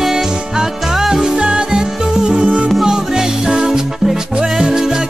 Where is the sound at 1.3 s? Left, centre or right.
Right.